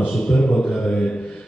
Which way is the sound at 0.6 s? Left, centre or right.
Left.